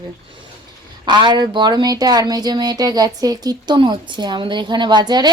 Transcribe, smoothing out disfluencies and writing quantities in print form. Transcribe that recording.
আর বড় মেয়েটা আর মেজো মেয়েটা গেছে, কীর্তন হচ্ছে আমাদের এখানে বাজারে।